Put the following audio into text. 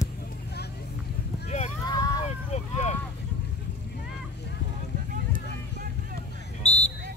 Ярик, какой игрок, Ярик?